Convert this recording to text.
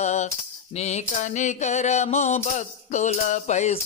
నీ కనికరము భక్తులపై.